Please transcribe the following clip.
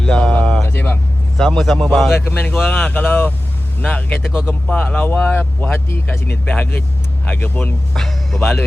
Terima kasih bang. Sama-sama bang. Recommend korang lah kalau nak kereta kau gempak, lawa, puas hati kat sini. Tapi harga pun berbaloi.